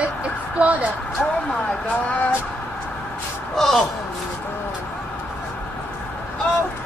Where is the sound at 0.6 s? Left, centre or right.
Right.